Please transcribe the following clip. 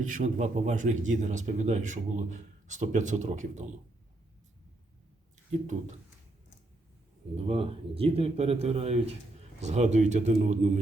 Що два поважних діда розповідають, що було 100-500 років тому. І тут два діди перетирають, згадують один одному.